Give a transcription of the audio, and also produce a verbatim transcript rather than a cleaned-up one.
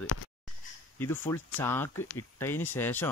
ഇത് ഫുൾ ചാക്ക് ഇട്ടതിന് ശേഷം.